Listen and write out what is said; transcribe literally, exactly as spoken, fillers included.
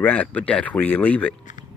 Wrath, but that's where you leave it.